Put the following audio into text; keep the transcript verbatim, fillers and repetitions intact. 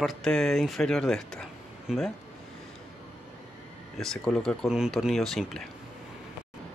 Parte inferior de esta, ¿ves? Se coloca con un tornillo simple.